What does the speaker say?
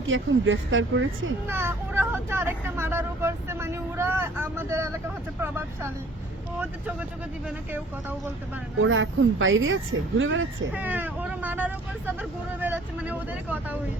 কি এখন গ্রেফতার করেছে? না, ওরা হচ্ছে আরেকটা মার্ডারও করছে, মানে ওরা আমাদের এলাকা হচ্ছে প্রভাবশালী, ওদের চোখে চোখে দিবে না, কেউ কথাও বলতে পারে না। ওরা এখন বাইরে আছে, ঘুরে বেড়াচ্ছে? হ্যাঁ, ওরা মার্ডারও করছে, আবার ঘুরে বেড়াচ্ছে, মানে ওদের কথা হই।